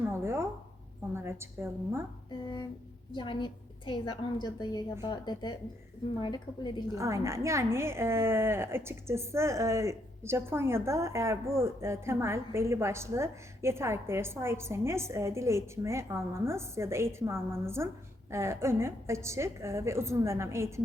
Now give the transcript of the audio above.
Oluyor? Onları açıklayalım mı? Yani teyze, amca, dayı ya da dede, bunlar da kabul ediliyor. Aynen. Yani açıkçası Japonya'da eğer bu temel belli başlı yeterliklere sahipseniz dil eğitimi almanız ya da eğitim almanızın önü açık ve uzun dönem eğitim.